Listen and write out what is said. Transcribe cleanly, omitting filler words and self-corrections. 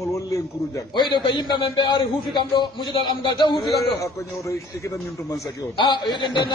Wolu le ye n kuru jaŋ. O wiide ko yimɓe men ɓe ari huufi kam ɗo, musidal am ngal tan huufi kam ɗo. A ko n ye woto i keta miŋ to mansakeo ti. O wiide nden.